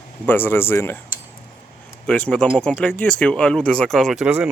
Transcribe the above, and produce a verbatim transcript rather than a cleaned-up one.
Без резини. Тобто ми дамо комплект дисків, а люди закажуть резину.